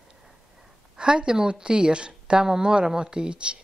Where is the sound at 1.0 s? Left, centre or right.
Right.